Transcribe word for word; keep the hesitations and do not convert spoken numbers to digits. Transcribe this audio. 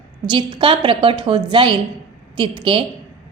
जितका प्रकट होत जाईल तितके.